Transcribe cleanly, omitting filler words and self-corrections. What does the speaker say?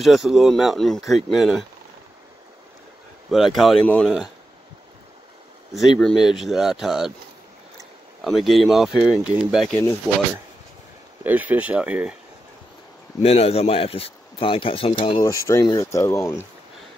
Just a little mountain creek minnow, but I caught him on a zebra midge that I tied. I'm gonna get him off here and get him back in this water. There's fish out here. Minnows, I might have to find some kind of little streamer to throw on.